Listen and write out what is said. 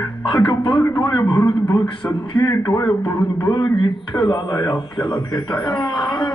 अगं बघ, डोळे भरून बघ संती, डोळे भरून बघ, विठ्ठल आलाय आपल्याला भेटाया.